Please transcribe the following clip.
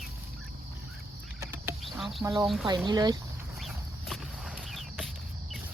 เอามาลองไฟนี้เลย